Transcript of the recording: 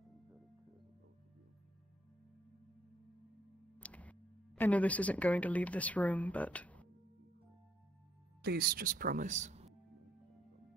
I know this isn't going to leave this room, but please just promise.